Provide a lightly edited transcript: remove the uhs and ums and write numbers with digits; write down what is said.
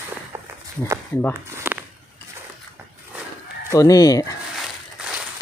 นี่เห็นบ่ ตัวนี้